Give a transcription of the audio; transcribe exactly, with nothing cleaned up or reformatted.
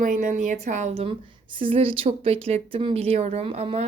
Ayına niyet aldım. Sizleri çok beklettim biliyorum ama.